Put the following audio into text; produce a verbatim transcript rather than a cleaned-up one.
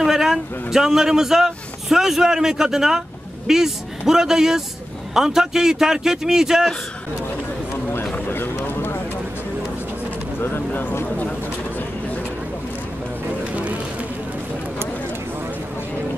Veren canlarımıza söz vermek adına biz buradayız. Antakya'yı terk etmeyeceğiz. Zaten birazdan.